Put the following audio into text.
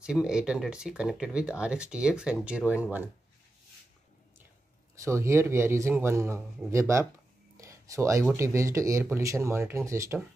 SIM800C connected with RX, TX and 0 and 1. So here we are using one web app. So IoT based air pollution monitoring system.